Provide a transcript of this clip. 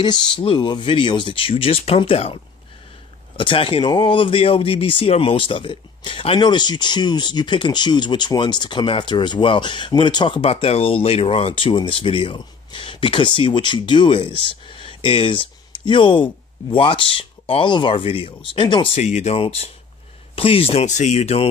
Slew of videos that you just pumped out, attacking all of the LDBC or most of it. I notice you pick and choose which ones to come after as well. I'm going to talk about that a little later on too in this video. Because see, what you do is you'll watch all of our videos. And don't say you don't. Please don't say you don't.